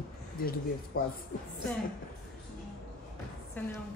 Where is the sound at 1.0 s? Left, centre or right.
Left.